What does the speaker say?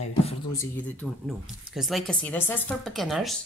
Now, for those of you that don't know, because like I say, this is for beginners.